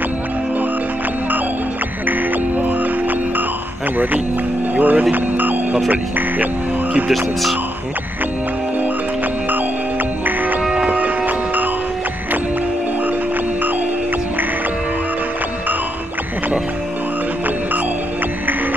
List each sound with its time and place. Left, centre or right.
2.0 s music: right
4.7 s speech: right
5.1 s a sound: right
5.9 s speech: right
10.2 s music: right